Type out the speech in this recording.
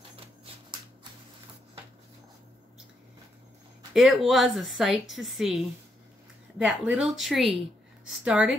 It was a sight to see. That little tree started.